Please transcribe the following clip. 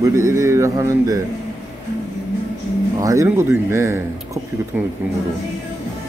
뭐 이래 하는데, 아, 이런 것도 있네. 커피 같은 거 그런 것도.